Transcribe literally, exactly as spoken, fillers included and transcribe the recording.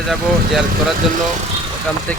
যাব জিয়ারত করার জন্য। ওখান থেকে।